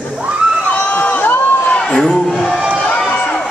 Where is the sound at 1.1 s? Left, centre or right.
Left.